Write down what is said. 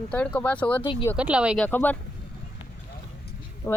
તડકો પાછો વધી ગયો. કેટલા વાગ્યા ખબર?